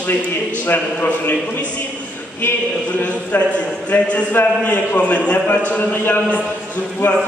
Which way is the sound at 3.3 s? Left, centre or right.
Left.